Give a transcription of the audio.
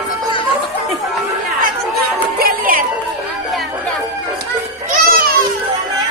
Takut gigit kalian. Ya, udah.